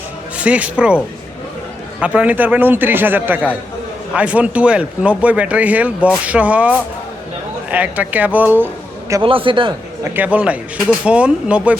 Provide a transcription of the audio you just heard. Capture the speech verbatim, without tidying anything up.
Six pro আপনারা নিতে পারবেন উনত্রিশ হাজার টাকায়। আইফোন টুয়েলভ, নব্বই battery health, box সহ, একটা কেবল। কেবল আছে এটা? কেবল নাই, শুধু ফোন, নব্বই।